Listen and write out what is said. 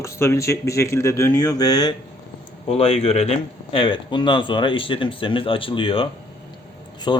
Stabil bir şekilde dönüyor ve olayı görelim. Evet, bundan sonra işletim sistemimiz açılıyor. Sorun.